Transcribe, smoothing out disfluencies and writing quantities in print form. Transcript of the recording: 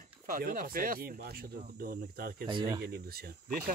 Fazendo a festa. Embaixo do que tá aquele sangue ali, Luciano. Deixa.